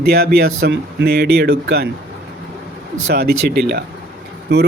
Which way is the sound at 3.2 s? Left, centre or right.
Right.